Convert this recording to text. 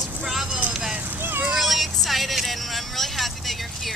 Bravo event. We're really excited and I'm really happy that you're here.